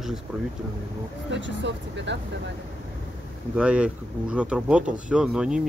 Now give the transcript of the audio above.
Же исправительные. Но... 100 часов тебе, да, выдавали? Да, я их как бы уже отработал, все, но они мне.